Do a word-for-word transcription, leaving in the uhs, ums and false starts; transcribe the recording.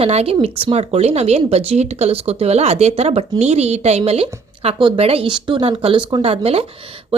ಚೆನ್ನಾಗಿ ಮಿಕ್ಸ್ ಮಾಡ್ಕೊಳ್ಳಿ. ನಾವೇನು ಬಜ್ಜಿ ಹಿಟ್ಟು ಕಲಿಸ್ಕೋತೀವಲ್ಲ ಅದೇ ಥರ, ಬಟ್ ನೀರು ಈ ಟೈಮಲ್ಲಿ ಹಾಕೋದು ಬೇಡ. ಇಷ್ಟು ನಾನು ಕಲಿಸ್ಕೊಂಡಾದ್ಮೇಲೆ.